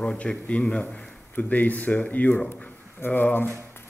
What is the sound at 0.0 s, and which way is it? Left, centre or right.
A man's voice, centre.